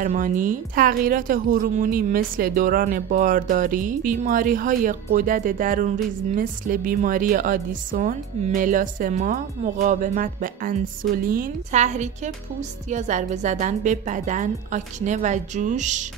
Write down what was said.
درمانی، تغییرات هورمونی مثل دوران بارداری، بیماری های غدد درونریز مثل بیماری آدیسون، ملاسما، مقاومت به انسولین، تحریک پوست یا ضربه زدن به بدن، آکنه و جوش.